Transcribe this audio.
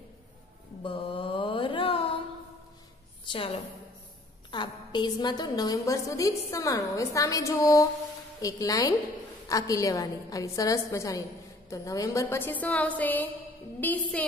બર. ચાલો, આ પેજમાં તો નવેમ્બર સુધી જ સમાણું. હવે સામે જુઓ, એક લાઈન આંકી લેવાની આવી સરસ મજાની. તો નવેમ્બર પછી શું આવશે? ડિસેમ્બર.